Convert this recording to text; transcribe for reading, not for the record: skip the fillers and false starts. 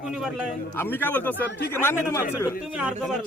कोणी भरलाय? आम्ही काय बोलतो सर, ठीक आहे, मान्य आहे तुम्हाला सगळं. तुम्ही अर्ज भरलाय.